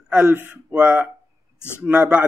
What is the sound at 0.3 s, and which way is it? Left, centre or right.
A man's voice, right.